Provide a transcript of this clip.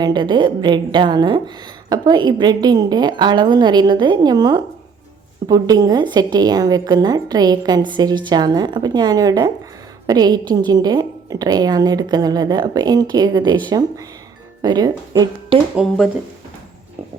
വേണ്ടത് ബ്രെഡാണ്. അപ്പോൾ ഈ ബ്രെഡിന്റെ അളവ് എന്ന് പറയുന്നത് നമ്മൾ പുഡിങ് സെറ്റ് ചെയ്യാൻ വെക്കുന്ന ട്രേക്കനുസരിച്ചാണ്. അപ്പോൾ ഞാനിവിടെ ഒരു 8 ഇഞ്ചിന്റെ ട്രേ ആണ് എടുക്കുന്നുള്ളത്. അപ്പോൾ എനിക്ക് ഏകദേശം ഒരു 8-9.